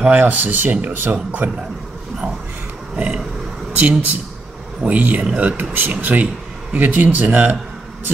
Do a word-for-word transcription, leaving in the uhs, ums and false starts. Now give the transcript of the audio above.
话要实现，有时候很困难。哦，哎，君子为言而笃行，所以一个君子呢。